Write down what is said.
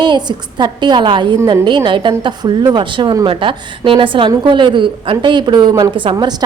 6:30 అలా అయ్యిందండి. నైట్ అంతా ఫుల్ వర్షం అనమాట. నేను అసలు అనుకోలేదు, అంటే ఇప్పుడు మనకి సమ్మర్.